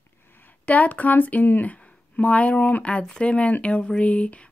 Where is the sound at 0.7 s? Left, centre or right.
Left.